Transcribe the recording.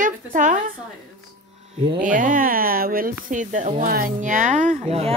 Gift, huh? Yeah. Yeah, we'll see that one, yeah? Yeah.